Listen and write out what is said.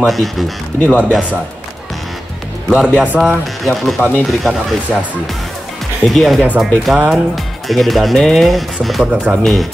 Matitu. Ini luar biasa. Luar biasa yang perlu kami berikan apresiasi. Ini yang saya sampaikan, ring ida dane, semeton sareng sami.